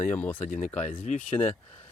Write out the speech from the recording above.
Знайомого садівника із Львівщини.